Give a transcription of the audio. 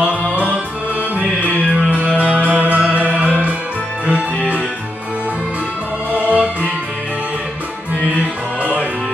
のすみれ、吹きの君。